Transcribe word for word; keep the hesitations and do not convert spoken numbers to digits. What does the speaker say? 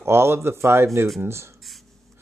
All of the five newtons.